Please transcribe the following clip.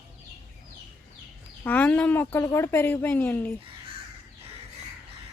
ఆనందం మొక్కలు కూడా పెరిగిపోయినాయండి.